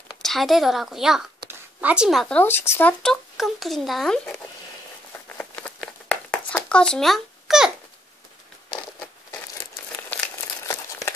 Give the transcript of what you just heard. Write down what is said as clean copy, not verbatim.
잘 되더라고요. 마지막으로 식소다 조금 뿌린 다음 섞어주면 끝!